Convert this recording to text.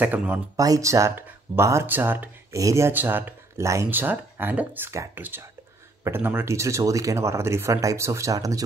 Second one pie chart, bar chart, area chart, line chart and scatter chart. പെട്ടെന്ന് നമ്മുടെ teacher ചോദിക്കുകയാണ്, what are the different types of chart എന്ന്.